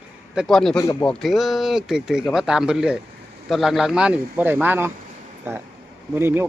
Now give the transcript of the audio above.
แต่ก่อนนี่เพิ่นก็บอกถือถือถือก็มาตามเพิ่นเรื่อยตอนหลังๆมานี่บ่ได้มาเนาะก็มื้อนี้มีโอ